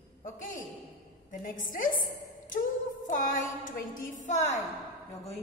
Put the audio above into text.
Okay. The next is 2, 5, 25. You are going